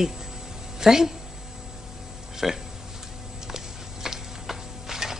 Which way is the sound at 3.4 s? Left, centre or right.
Centre.